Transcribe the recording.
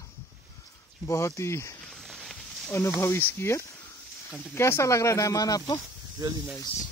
बहुत ही अनुभवी स्कीयर। कैसा लग रहा है नैमान आपको? Really nice.